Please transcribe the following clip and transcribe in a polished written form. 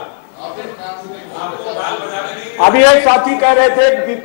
अभी एक साथी कह रहे थे।